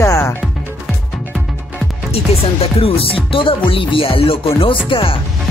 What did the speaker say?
Y que Santa Cruz y toda Bolivia lo conozca.